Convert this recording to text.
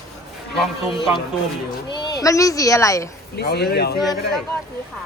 กองซุ่มกองซุ่ม นี่ มันมีสีอะไร เอาเลยสีอะไรก็ได้ แล้วก็สีขาว